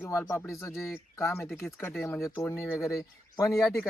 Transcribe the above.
वालपापडीचं जे काम आहे ते किचकट आहे, म्हणजे तोडणी वगैरे, पण या ठिकाणी.